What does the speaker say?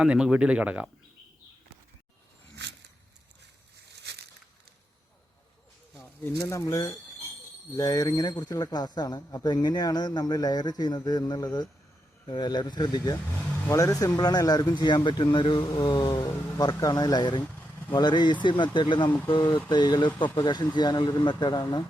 നമുക്ക് വീട്ടിലേക്ക് കടക്കാം. ഇന്ന് നമ്മൾ ലെയറിങ്ങിനെ കുറിച്ചുള്ള ക്ലാസ്സാണ്. അപ്പോൾ എങ്ങനെയാണ് നമ്മൾ ലെയർ ചെയ്യുന്നത് എന്നുള്ളത് എല്ലാവരും ശ്രദ്ധിക്കുക. വളരെ സിമ്പിളാണ്, എല്ലാവർക്കും ചെയ്യാൻ പറ്റുന്നൊരു വർക്കാണ് ലെയറിങ്. വളരെ ഈസി മെത്തേഡിൽ നമുക്ക് തൈകൾ പ്രൊപ്പഗേഷൻ ചെയ്യാനുള്ളൊരു മെത്തേഡാണ്.